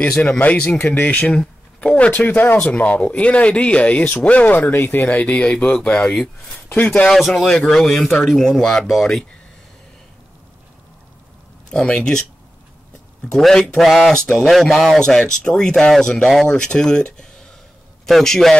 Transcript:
Is in amazing condition for a 2000 model. NADA, it's well underneath NADA book value. 2000 Allegro M31 Widebody. I mean, just great price. The low miles adds $3,000 to it. Folks, you all